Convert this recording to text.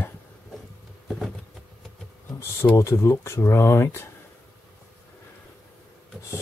That sort of looks right.